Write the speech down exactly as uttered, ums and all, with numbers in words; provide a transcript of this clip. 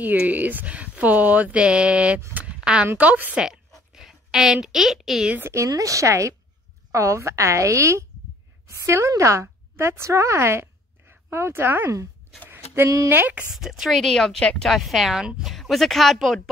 Use for their um, golf set. And it is in the shape of a cylinder. That's right. Well done. The next three D object I found was a cardboard